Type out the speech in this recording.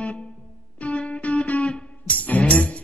(no speech)